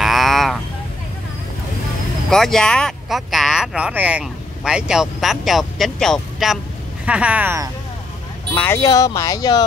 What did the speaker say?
Có giá, có cả rõ ràng, 70, 80, 90, 100. Mãi vô, mãi vô.